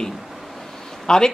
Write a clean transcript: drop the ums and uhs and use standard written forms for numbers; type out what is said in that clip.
আরেক।